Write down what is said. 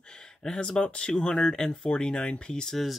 And it has about 249 pieces.